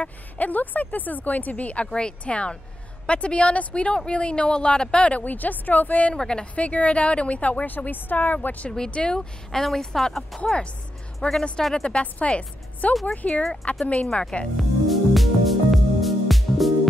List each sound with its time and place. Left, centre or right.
0.0 s speech: left
1.9 s a woman's voice: left
5.2 s speech: left
6.1 s a woman's voice: centre
6.4 s a woman's voice: left
7.6 s speech: left
8.6 s a woman's voice: centre
9.5 s speech: centre
10.4 s a woman's voice: left
11.1 s a woman's voice: centre
12.0 s a woman's voice: left
14.6 s music: centre